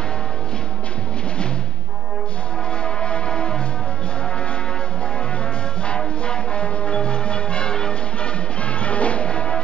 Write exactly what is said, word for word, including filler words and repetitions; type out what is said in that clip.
(no speech)